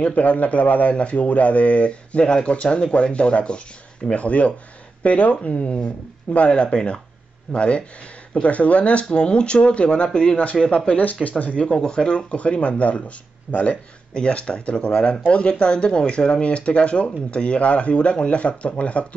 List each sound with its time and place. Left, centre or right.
0.0 s speech: left
11.6 s speech: left